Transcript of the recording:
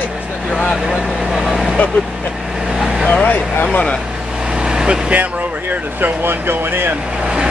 Your eye directly in front of you. All right, I'm gonna put the camera over here to show one going in.